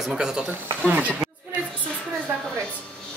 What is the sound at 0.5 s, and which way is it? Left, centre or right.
Speech, right.